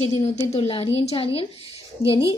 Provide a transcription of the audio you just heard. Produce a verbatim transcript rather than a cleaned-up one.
दिन होते हैं तो लारियन चारियन, यानी।